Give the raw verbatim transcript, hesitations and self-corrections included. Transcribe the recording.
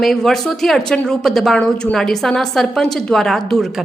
વર્ષોથી અડચણરૂપ દબાણો જૂના ડીસાના સરપંચ દ્વારા દૂર કરાયા.